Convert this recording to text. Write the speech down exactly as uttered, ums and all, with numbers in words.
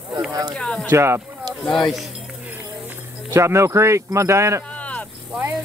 Good job. Nice. Good job, Mill Creek. Come on, Diana. Why are